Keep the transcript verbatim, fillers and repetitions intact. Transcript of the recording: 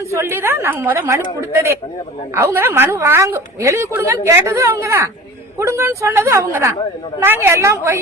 சொல்லிதான் நாங்க முத மனு கொடுத்ததே. அவங்க தான் மனு வாங்க எழுதி கொடுங்கன்னு கேட்டது அவங்க தான், கொடுங்கன்னு சொன்னது அவங்க தான். நாங்க எல்லாம் போய்.